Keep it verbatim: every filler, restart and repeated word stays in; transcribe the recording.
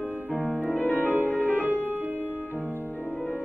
(no speech)